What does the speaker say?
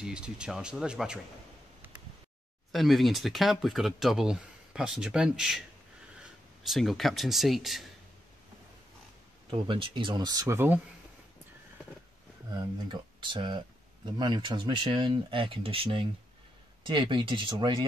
Used to charge the leisure battery. Then moving into the cab, we've got a double passenger bench, single captain seat. Double bench is on a swivel. Then got the manual transmission, air conditioning, DAB digital radio.